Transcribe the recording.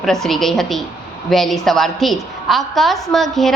પ્રસરી ગઈ હતી. વહેલી સવારથી જ આકાશમાં ઘેરા.